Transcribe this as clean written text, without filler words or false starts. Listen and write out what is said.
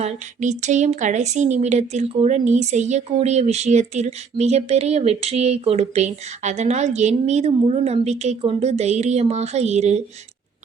நிச்சயம் கடைசி நிமிடத்தில் கூட நீ செய்யக்கூடிய விஷயத்தில் மிகப்பெரிய வெற்றியை கொடுப்பேன். அதனால் என் மீது முழு நம்பிக்கை கொண்டு தைரியமாக இரு.